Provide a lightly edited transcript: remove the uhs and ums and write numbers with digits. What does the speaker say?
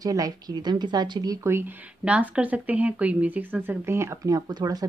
Life की rhythm के साथ चलिए। कोई डांस कर सकते हैं, कोई म्यूज़िक सुन सकते हैं, अपने आप को थोड़ा सा।